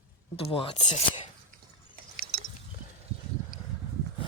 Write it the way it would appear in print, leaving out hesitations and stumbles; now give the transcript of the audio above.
20.